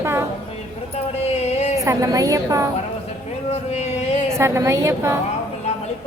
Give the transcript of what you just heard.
பிறந்தவனே. சரணமையப்பா. பரவச பேருணர்வே. சரணமையப்பா. பாவமெல்லாம்.